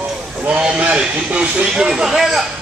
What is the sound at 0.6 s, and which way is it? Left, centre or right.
Speech, right.